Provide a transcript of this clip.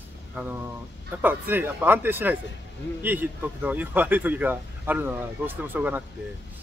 やっぱ常にやっぱ安定しないですよね。いい時と悪い時があるのはどうしてもしょうがなくて。